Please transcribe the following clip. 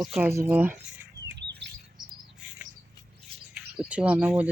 Показувала. Почала наводити.